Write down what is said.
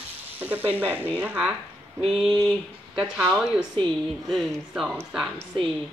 มันจะเป็นแบบนี้นะคะ มีกระเช้าอยู่ 4 1 2 3 4